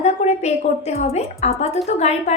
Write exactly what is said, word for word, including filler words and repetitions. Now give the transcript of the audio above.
করে পে করতে হবে। আপাতত গাড়ি।